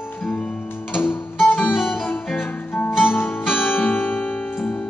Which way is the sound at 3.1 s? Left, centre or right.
Left.